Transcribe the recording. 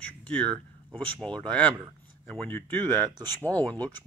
gear of a smaller diameter. And when you do that, the small one looks